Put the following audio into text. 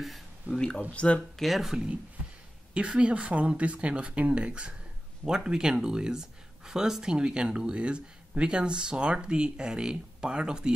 We observe carefully, if we have found this kind of index, what we can do is, first thing we can do is, we can sort the array, part of the